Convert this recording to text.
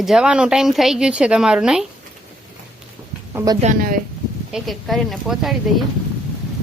જવાનો ટાઈમ થઈ ગયું છે તમારો, નહીં? બધાને હવે એક એક કરીને પહોંચાડી દઈએ.